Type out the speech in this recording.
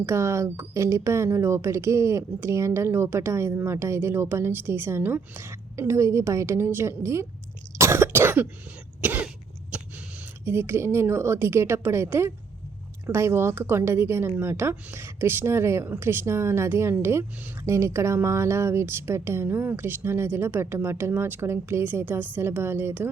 ఇంకా వెళ్ళిపోయాను లోపలికి. 300 లోపట అనమాట. ఇది లోపల నుంచి తీసాను. అండ్ ఇది బయట నుంచి అండి. ఇది నేను దిగేటప్పుడైతే బై వాక్ కొండ దిగాను అనమాట. కృష్ణా నది అండి. నేను ఇక్కడ మాల విడిచిపెట్టాను కృష్ణా నదిలో. బట్టలు మార్చుకోవడానికి ప్లేస్ అయితే అస్సలు బాగాలేదు.